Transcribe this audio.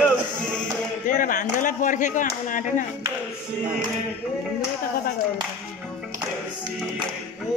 तेरो भान्जोलाई पर्खेको आउन आँटेन। त कता गयो?